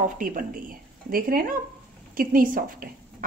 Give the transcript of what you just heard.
Soft ये बन गई है, देख रहे हैं ना आप कितनी सॉफ्ट है।